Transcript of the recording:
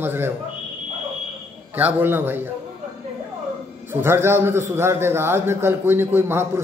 समझ रहे हो। क्या बोलना भैया, सुधर जाओ नहीं तो सुधार देगा। आज न कल कोई न कोई महापुरुष।